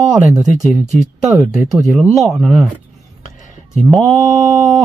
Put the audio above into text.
lên rồi thì chỉ tờ để tôi chỉ nó lọ nữa nè, chỉ mò.